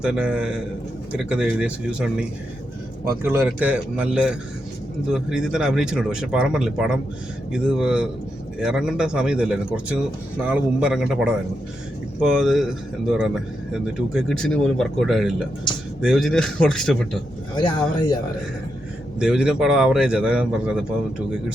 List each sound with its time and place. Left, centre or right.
0.0 s speech: centre
3.2 s speech: centre
12.2 s speech: centre
17.5 s speech: centre
19.2 s speech: centre